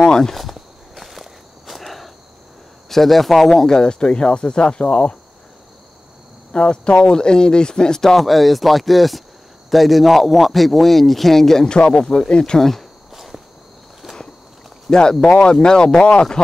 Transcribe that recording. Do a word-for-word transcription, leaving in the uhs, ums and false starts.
On. So therefore I won't go to those three houses after all. I was told any of these fenced off areas like this, they do not want people in. You can get in trouble for entering. That bar, metal bar.